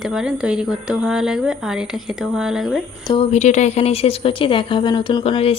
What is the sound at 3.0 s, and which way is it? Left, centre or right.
A woman's voice, left.